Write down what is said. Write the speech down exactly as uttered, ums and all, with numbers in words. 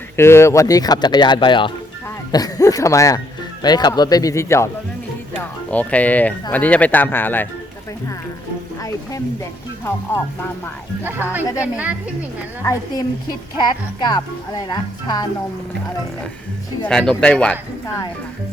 คือวันนี้ขับจักรยานไปเหรอ ใช่ ทำไมอ่ะ ไม่ขับรถไม่มีที่จอด รถไม่มีที่จอด โอเค วันนี้จะไปตามหาอะไร จะไปหา item เด็ดที่เขาออกมาใหม่นะคะ แล้วทำไม ก็จะมี เป็นหน้าทิ่มอย่างนั้นล่ะ ไอติมคิดแคทกับอะไรนะ ชานมอะไรนะชื่ออะไร ชานมไต้หวัน ใช่ค่ะ